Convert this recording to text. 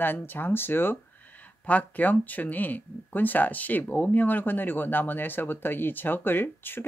장수 박경춘이 군사 15명을 거느리고 남원에서부터 이 적을